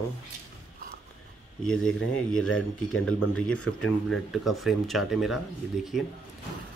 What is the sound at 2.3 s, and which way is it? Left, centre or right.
Speech, centre.